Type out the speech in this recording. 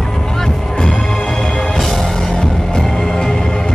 Monster.